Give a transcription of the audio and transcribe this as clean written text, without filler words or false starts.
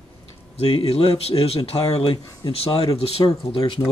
The ellipse is entirely inside of the circle. There's no